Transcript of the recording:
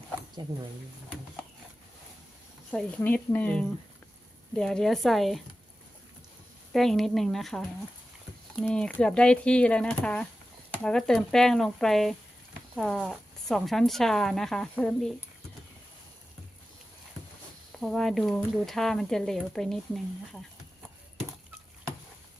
จักหน่อย ใส่อีกนิดนึง เดี๋ยวใส่แป้งอีกนิดนึงนะคะ นี่เกือบได้ที่แล้วนะคะ เราก็เติมแป้งลงไป2ช้อนชานะคะ เพิ่มอีก เพราะว่าดูท่ามันจะเหลวไปนิดนึงนะคะ